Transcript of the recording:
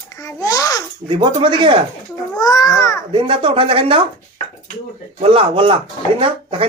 দিব তোমাদেরকে। দিন দা তো উঠান দেখান দাও। বললা বললা দিন না দেখান।